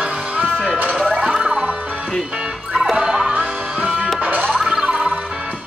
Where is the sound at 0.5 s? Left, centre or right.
Left.